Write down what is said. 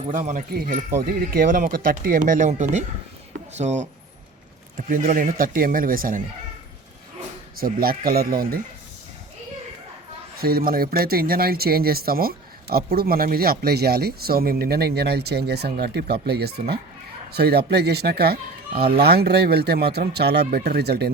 కూడా మనకి హెల్ప్ అవుతుంది. ఇది కేవలం ఒక 30 ml ఉంటుంది. సో ఇప్పుడు ఇందులో నేను 30 ml వేసానండి. సో బ్లాక్ కలర్లో ఉంది. సో ఇది మనం ఎప్పుడైతే engine oil change చేస్తామో అప్పుడు మనం ఇది అప్లై చేయాలి. సో మేము నిన్ననే engine oil change చేసాం కాబట్టి ఇప్పుడు అప్లై చేస్తున్నా. సో ఇది అప్లై చేసినాక లాంగ్ డ్రైవ్ వెళ్తే మాత్రం చాలా బెటర్ రిజల్ట్.